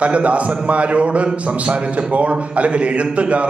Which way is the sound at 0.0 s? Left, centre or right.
Right.